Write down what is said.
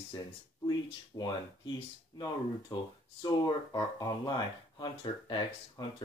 Bleach, One Piece, Naruto, Sword Art Online, Hunter x Hunter.